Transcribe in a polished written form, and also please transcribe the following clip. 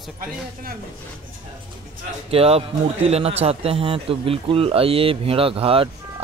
सकते हैं। क्या आप मूर्ति लेना चाहते हैं तो बिल्कुल आइए भेड़ाघाट।